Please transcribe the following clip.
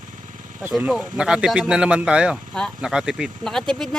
Kasi So, po, maganda nakatipid na naman tayo. Ha? Nakatipid. Nakatipid na.